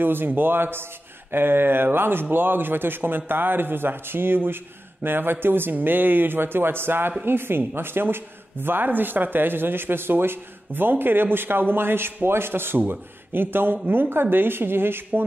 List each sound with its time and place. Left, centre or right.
0.0 s speech: right